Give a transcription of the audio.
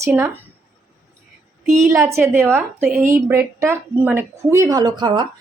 না, তিল আছে দেওয়া। তো এই ব্রেডটা মানে খুবই ভালো খাওয়া।